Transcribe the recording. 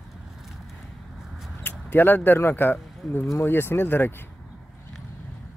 त्यालाच धरू नका, मग येसनीच धरा की.